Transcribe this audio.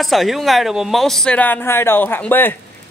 Sở hữu ngay được một mẫu sedan hai đầu hạng B.